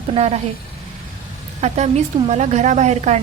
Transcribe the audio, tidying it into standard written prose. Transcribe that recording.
संपणार आहे. आता मीच तुम्हाला घराबाहेर काढणार.